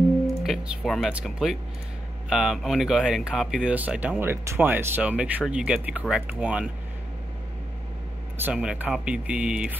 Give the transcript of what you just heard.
Okay, so format's complete. I'm going to go ahead and copy this. I downloaded it twice, so make sure you get the correct one. So I'm going to copy the